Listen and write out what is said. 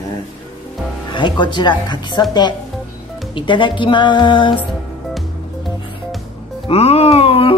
はい、こちらかきソテーいただきます。